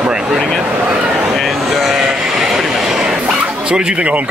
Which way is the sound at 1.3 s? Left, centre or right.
Centre.